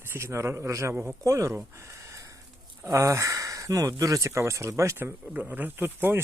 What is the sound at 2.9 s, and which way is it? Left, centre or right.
Speech, right.